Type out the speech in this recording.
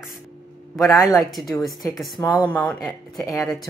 What I like to do is take a small amount to add it to